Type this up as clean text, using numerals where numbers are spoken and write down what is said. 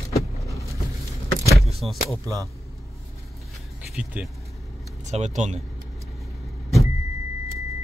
Tu są z Opla kwity. Całe tony.